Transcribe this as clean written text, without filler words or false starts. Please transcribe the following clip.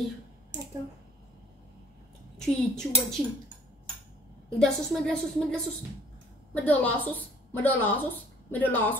Attends. 3, 2, 1, chin. Avec de la sauce, mets de la sauce, mets de la sauce. Mets de la sauce, mets de la sauce, mets de la sauce.